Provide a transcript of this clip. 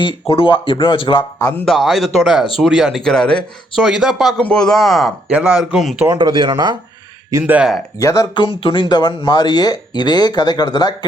கொடுவா எப்படின்னு வச்சுக்கலாம், அந்த ஆயுதத்தோட சூர்யா நிற்கிறாரு. ஸோ இதை பார்க்கும்போது தான் எல்லாருக்கும் தோன்றது என்னென்னா, இந்த எதற்கும் துணிந்தவன் மாதிரியே இதே கதைக்களத்தில்.